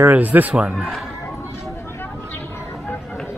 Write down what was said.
Here is this one.